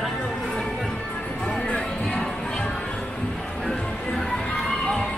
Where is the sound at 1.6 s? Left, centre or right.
Centre.